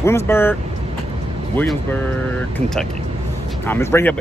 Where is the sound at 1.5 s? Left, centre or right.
Centre.